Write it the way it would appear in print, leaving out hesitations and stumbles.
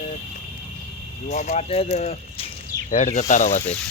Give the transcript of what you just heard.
જોવા માટે જ. હેડ જતા રહો.